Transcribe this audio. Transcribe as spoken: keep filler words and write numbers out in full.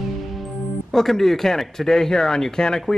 Welcome to Youkanic. Today here on Youkanic we